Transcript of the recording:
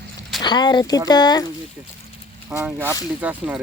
हाय रे तिथं. हा, हे आपलीच असणार.